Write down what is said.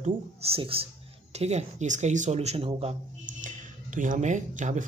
to 6, ठीक है, ये इसका ही सॉल्यूशन होगा। तो यहाँ मैं यहाँ पे।